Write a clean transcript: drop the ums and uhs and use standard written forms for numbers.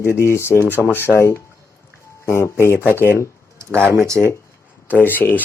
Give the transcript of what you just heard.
যদি সেম সমস্যায় পেয়ে থাকেন গার্মেন্টসে, তো সেই।